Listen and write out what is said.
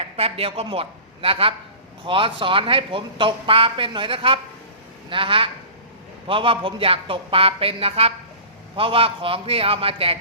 แป๊บเดียวก็หมดนะครับ ขอสอนให้ผมตกปลาเป็นหน่อยนะครับ นะฮะ เพราะว่าผมอยากตกปลาเป็นนะครับ เพราะว่าของที่เอามาแจก